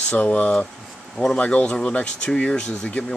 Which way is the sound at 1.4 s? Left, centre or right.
Left.